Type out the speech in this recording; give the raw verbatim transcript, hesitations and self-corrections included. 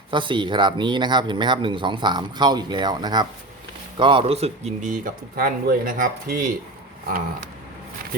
ถ้าสี่ขนาดนี้นะครับ เห็นไหมครับหนึ่ง สอง สาม เข้าอีกแล้วนะครับ ก็รู้สึกยินดีกับทุกท่านด้วยนะครับที่อ่า